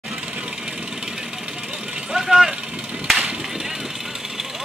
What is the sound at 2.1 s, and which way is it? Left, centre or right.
Vehicle, centre.